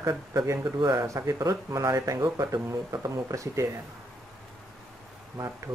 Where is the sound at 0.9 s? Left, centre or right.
Right.